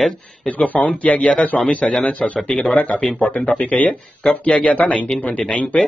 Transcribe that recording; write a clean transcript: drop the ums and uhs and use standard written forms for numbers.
इसको फाउंड किया गया था स्वामी सहजानंद सरस्वती के द्वारा। काफी इंपॉर्टेंट टॉपिक है ये। कब किया गया था? 1929 पे।